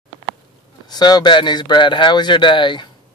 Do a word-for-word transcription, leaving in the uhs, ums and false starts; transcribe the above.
So, Bad News Brad, how was your day?